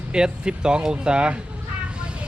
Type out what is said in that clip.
11 12 องศา